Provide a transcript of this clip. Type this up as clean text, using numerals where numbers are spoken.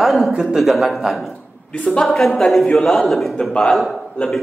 Dan ketegangan tali. Disebabkan tali viola lebih tebal, lebih